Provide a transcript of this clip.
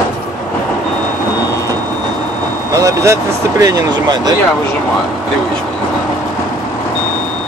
Надо обязательно сцепление нажимать, да? Ну, я выжимаю, привычно, не знаю.